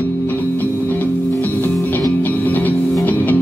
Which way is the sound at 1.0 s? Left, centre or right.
Left.